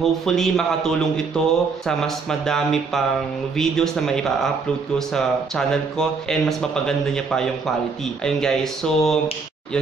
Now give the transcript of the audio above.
Hopefully, makatulong ito sa mas madami pang videos na maipa-upload ko sa channel ko and mas mapaganda niya pa yung quality. Ayun guys, so yun.